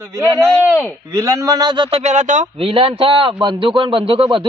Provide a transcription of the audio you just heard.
વિલનમાં ના જતો પેલા તો. વિલન છે, બંદૂકો ને બંદૂકો બધું.